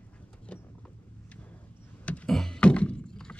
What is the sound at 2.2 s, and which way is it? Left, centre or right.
Thunk, centre.